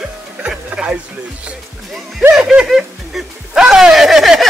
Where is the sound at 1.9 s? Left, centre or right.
Centre.